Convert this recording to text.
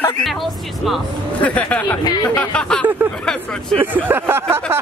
My hole's too small. That's what she said.